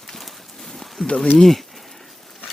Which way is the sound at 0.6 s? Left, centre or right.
Centre.